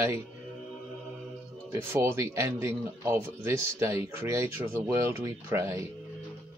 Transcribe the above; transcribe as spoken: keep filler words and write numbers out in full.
Before the ending of this day, Creator of the world, we pray.